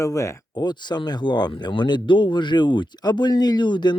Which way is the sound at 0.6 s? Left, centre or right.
Left.